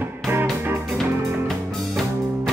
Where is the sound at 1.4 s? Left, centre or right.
Centre.